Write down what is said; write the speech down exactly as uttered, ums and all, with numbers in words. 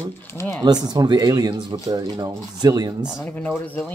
Yeah. Unless it's one of the aliens with the, you know, zillions. I don't even know what a zillion.